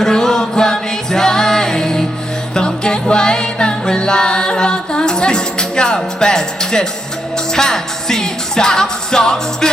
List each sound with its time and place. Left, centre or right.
0.0 s music: centre